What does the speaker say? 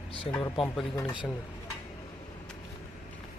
Silver pump the condition.